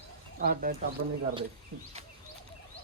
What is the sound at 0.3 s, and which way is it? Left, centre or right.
Speech, right.